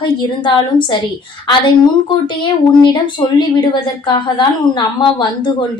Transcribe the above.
இருந்தாலும் சரி, அதை முன்கூட்டியே உன்னிடம் சொல்லி விடுவதற்காக தான் உன் அம்மா வந்து.